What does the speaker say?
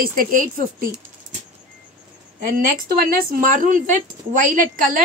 850. And next one is maroon with violet color.